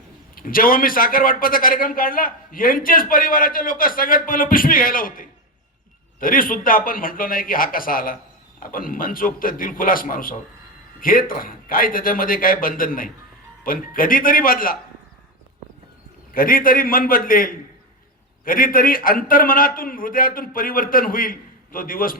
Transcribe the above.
जेव्हा मी साखर वाटपाचा कार्यक्रम काढला, यांचेच परिवाराचे लोक सगळ्यात पहिलं पिशवी घ्यायला होते. तरी सुद्धा आपण म्हटलो नाही की हा कसा आला. आपण मनसोक्त दिलखुलास माणूस आहोत, घेत राहा, काय त्याच्यामध्ये काय बंधन नाही. पण कधीतरी बदला, कधीतरी मन बदलेल, कधीतरी अंतर्मनातून हृदयातून परिवर्तन होईल, तो दिवस.